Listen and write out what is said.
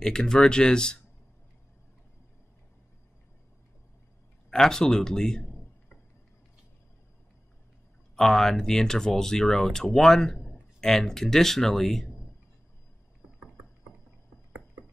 It converges absolutely on the interval 0 to 1 and conditionally